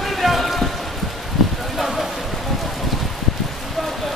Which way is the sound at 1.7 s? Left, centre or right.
Centre.